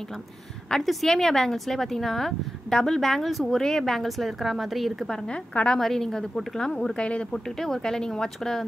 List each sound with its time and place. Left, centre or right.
0.7 s speech: centre
5.3 s a woman's voice: left
5.8 s speech: centre
7.0 s a woman's voice: left
7.3 s speech: centre